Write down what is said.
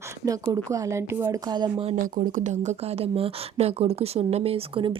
నా కొడుకు అలాంటి వాడు కాదమ్మా, నా కొడుకు దొంగ కాదమ్మా, నా కొడుకు సున్నం వేసుకొని.